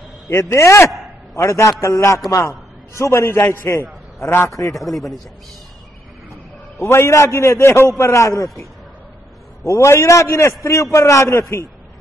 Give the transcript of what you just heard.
એ દેહ અડધા કલાકમાં શું બની જાય છે? રાખની ઢગલી બની જાય છે. વૈરાગીને દેહ ઉપર રાગ નથી, વૈરાગીને સ્ત્રી ઉપર રાગ નથી.